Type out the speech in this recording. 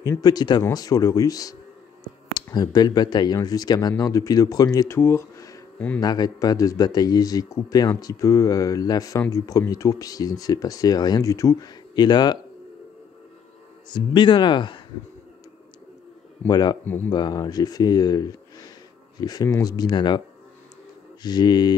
Une petite avance sur le Russe. Belle bataille, hein, jusqu'à maintenant, depuis le premier tour. On n'arrête pas de se batailler. J'ai coupé un petit peu la fin du premier tour puisqu'il ne s'est passé rien du tout. Et là, Sbinalla. Voilà, bon bah j'ai fait mon Sbinalla. J'ai